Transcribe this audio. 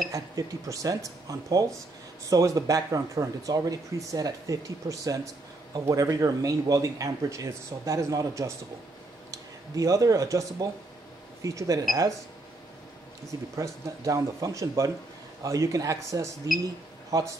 At 50% on pulse. So is the background current. It's already preset at 50% of whatever your main welding amperage is, so that is not adjustable. The other adjustable feature that it has is if you press down the function button, you can access the hot